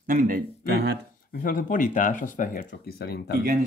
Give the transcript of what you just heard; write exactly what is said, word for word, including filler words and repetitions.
Na mindegy, tehát Viszont a borítás az fehér csoki szerintem. Igen.